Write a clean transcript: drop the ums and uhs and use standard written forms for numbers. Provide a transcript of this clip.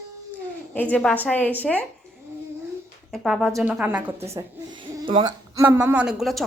এই যে বাসায় এসে বাবার জন্য কান্না করতেছে। তোমার মাম্মা অনেকগুলো।